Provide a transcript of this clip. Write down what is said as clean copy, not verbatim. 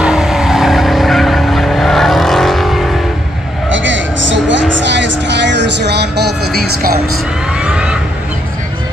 Okay, so what size tires are on both of these cars?